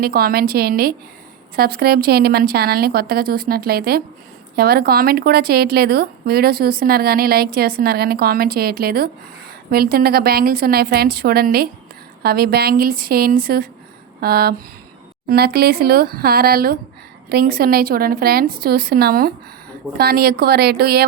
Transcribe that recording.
Comment చేయండి, subscribe చేయండి మన ఛానల్ని కొత్తగా చూసినట్లయితే. ఎవరు కామెంట్ కూడా చేయట్లేదు, వీడియో చూస్తున్నారు కానీ లైక్ చేస్తున్నారు కానీ కామెంట్ చేయట్లేదు. వెళ్తుండగా బ్యాంగిల్స్ ఉన్నాయి ఫ్రెండ్స్, చూడండి. అవి బ్యాంగిల్స్, చైన్స్, నక్లీసులు, హారాలు, రింగ్స్ ఉన్నాయి చూడండి ఫ్రెండ్స్. చూస్తున్నాము కానీ ఎక్కువ రేటు. ఏ.